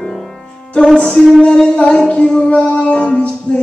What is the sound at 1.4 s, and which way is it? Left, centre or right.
Music, left.